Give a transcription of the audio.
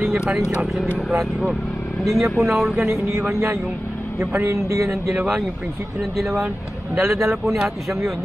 Niya pa rin sa Aksyon Demokratiko. Hindi niya po nahulugan na iniwan niya yung paninindigan ng Dilawan, yung prinsipyo ng Dilawan. Dala-dala po ni Ate Sam yun.